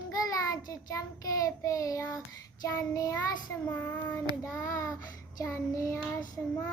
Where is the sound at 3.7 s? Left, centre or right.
Left.